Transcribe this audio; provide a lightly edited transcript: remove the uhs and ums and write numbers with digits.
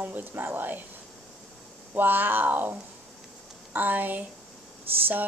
With my life. Wow. I so.